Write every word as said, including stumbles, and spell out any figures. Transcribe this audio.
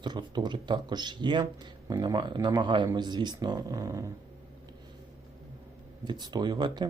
Інфраструктури також є. Ми намагаємось, звісно, відстоювати.